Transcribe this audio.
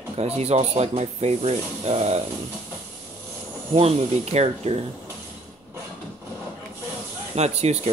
Because he's also like my favorite horror movie character. Not too scary.